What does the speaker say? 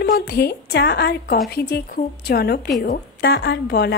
মধ্যে চা আর কফি যে খুব জনপ্রিয় তা আর বলা।